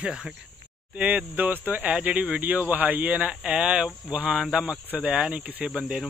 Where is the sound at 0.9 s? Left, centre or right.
Right.